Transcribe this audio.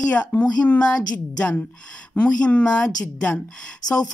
مهمة جدا، مهمة جدا. سوف.